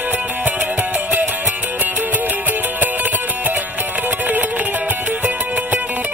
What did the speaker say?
(no speech)